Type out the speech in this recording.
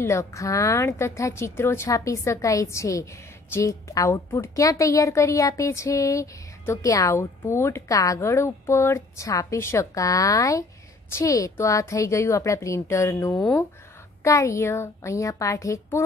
લખાણ તથા ચિત્રો છાપી શકાય છે. જે આઉટપુટ ક્યાં તૈયાર કરી આપે છે? તો કે આઉટપુટ કાગળ ઉપર છાપી શકાય છે. તો આ થઈ ગયું આપણા પ્રિન્ટરનું કાર્ય. અહીંયા પાઠ 1 પૂરો.